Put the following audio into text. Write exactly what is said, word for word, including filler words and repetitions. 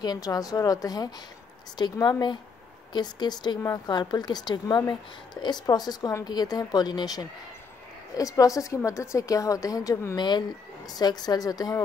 Transfer होते हैं stigma में। किसके स्टिग्मा? कार्पल के स्टिग्मा में। तो इस प्रोसेस को हम क्या कहते हैं? पॉलिनेशन। इस प्रोसेस की मदद से क्या होते हैं, जो male sex cells होते हैं।